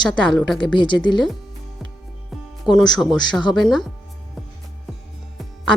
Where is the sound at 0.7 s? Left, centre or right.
Centre.